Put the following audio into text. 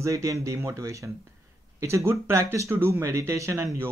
Anxiety and demotivation. It's a good practice to do meditation and yoga.